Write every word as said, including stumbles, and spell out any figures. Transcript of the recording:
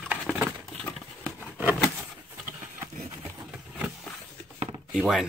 Y bueno.